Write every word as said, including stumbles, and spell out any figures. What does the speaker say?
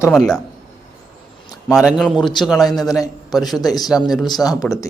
മാത്രമല്ല, മരങ്ങൾ മുറിച്ചു കളയുന്നതിനെ പരിശുദ്ധ ഇസ്ലാം നിരുത്സാഹപ്പെടുത്തി.